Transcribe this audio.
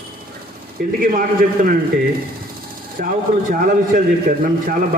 ఎందుకు ఈ మాటలు చెప్తున్నానంటే, సేవకులు చాలా విషయాలు చెప్పారు, నన్ను చాలా.